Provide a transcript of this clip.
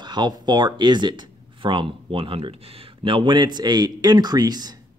How far is it from 100? Now, when it's a increase,